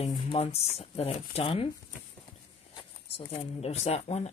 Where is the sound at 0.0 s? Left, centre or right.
Left.